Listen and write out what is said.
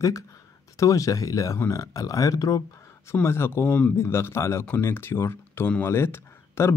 تتوجه إلى هنا ال airdrop، ثم تقوم بالضغط على Connect Your TON Wallet.